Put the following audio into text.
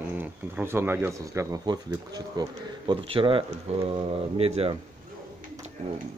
Информационное агентство «Взгляд инфо», Филипп Кочетков. Вот вчера в медиа